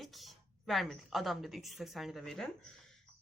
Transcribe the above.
Vermedik. Adam dedi 380 lira verin.